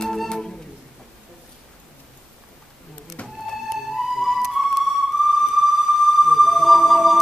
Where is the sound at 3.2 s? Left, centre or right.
Left.